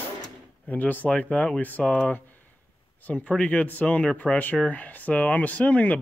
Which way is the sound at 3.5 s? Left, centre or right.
Left.